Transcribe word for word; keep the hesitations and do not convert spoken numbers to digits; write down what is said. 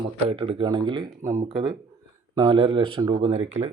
മൊത്തമായിട്ട് എടുക്കുകയാണെങ്കിൽ നമുക്കത് നാലര ലക്ഷം രൂപ നിരക്കിൽ.